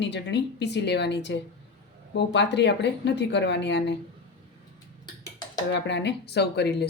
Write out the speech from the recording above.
ચટણી પીસી લેવાની છે. બહુ પાતળી આપણે નથી કરવાની આને. હવે આપણે આને સર્વ કરી લઈશું.